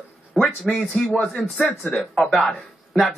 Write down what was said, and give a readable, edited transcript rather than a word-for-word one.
Which means he was insensitive about it. Now,